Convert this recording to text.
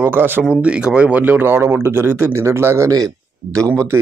అవకాశం ఉంది. ఇకపై మళ్ళీ రావడం అంటూ జరిగితే నిన్నట్లాగానే దిగుమతి.